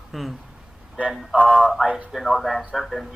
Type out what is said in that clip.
Then I explain all the answer. Then.